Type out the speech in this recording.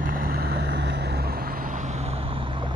(no speech)